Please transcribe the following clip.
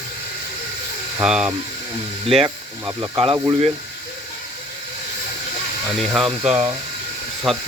हा ब्लॅक आपला काळा गुळवेल आणि हा आमचा 7.